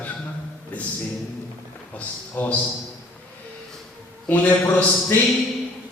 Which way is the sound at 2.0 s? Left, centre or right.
Left.